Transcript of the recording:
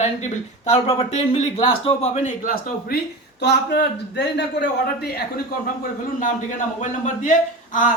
Dining table, তারপর আবার 10 মিলি গ্লাসটাও পাবেন, এই গ্লাসটাও ফ্রি। তো আপনারা দেরি না করে অর্ডারটি এখনই কনফার্ম করে ফেলুন, নাম, ঠিকানা, মোবাইল নাম্বার দিয়ে। আর।